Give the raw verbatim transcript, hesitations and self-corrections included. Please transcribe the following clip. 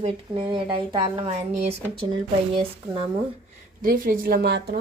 పెట్టుకునేది అయితే అల్లం అవన్నీ వేసుకుని చిన్నులపాయ వేసుకున్నాము. డీప్ ఫ్రిడ్జ్లో మాత్రం.